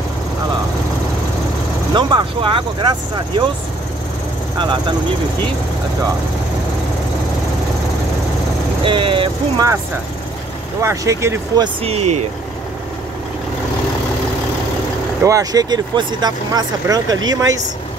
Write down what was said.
Olha lá, ó. Não baixou a água, graças a Deus. Olha lá, tá no nível aqui. Aqui, ó. É, fumaça. Eu achei que ele fosse dar fumaça branca ali, mas